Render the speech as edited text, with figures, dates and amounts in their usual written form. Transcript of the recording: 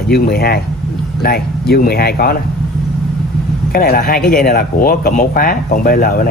Dương 12. Đây, dương 12 có nè. Cái này là hai cái dây này là của cụm ổ khóa, còn BL này.